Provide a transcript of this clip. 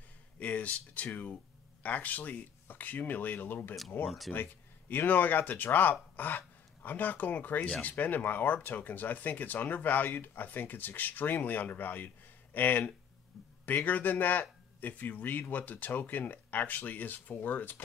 Is to actually accumulate a little bit more. Me too. Like, even though I got the drop, I'm not going crazy spending my ARB tokens. I think it's undervalued. I think it's extremely undervalued. And bigger than that, if you read what the token actually is for, it's